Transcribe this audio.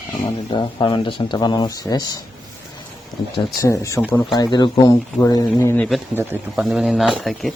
আমার এটা ফার্মেন্টেশনটা বানানো শেষ। এটা হচ্ছে সম্পূর্ণ পানি দিয়ে কম করে নিয়ে নেবেন, যাতে একটু পানি পানি না থাকে।